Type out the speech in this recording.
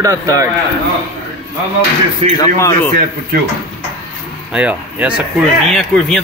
Da tarde. Já parou. 17 pro tio. Aí, ó. Essa curvinha, a curvinha.